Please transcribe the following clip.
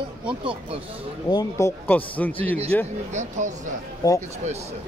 19. 19-yilgi. Yurgan toza. Oq. Ikkinchi pozitsiya.